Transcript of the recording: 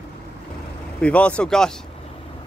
We've also got